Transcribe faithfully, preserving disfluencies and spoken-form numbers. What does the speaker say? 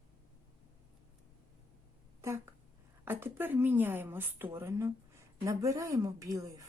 Так, а тепер міняємо сторону, набираємо білої.